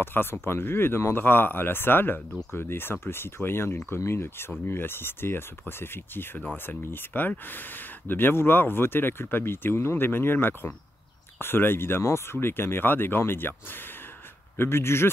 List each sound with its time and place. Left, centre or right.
0.0 s speech: left